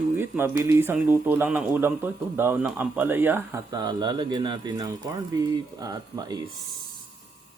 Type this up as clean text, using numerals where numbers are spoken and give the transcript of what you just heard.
Eat. Mabilis ang luto lang ng ulam to. Ito, dahon ng ampalaya at lalagyan natin ng corned beef at mais.